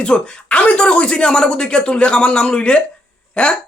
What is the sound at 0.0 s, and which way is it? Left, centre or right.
Speech, left.